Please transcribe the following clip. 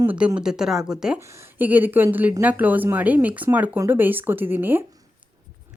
ಮುದ್ದೆ ಮುದ್ದೆ ಥರ ಆಗುತ್ತೆ. ಈಗ ಇದಕ್ಕೆ ಒಂದು ಲಿಡ್ನ ಕ್ಲೋಸ್ ಮಾಡಿ ಮಿಕ್ಸ್ ಮಾಡಿಕೊಂಡು ಬೇಯಿಸ್ಕೊತಿದ್ದೀನಿ.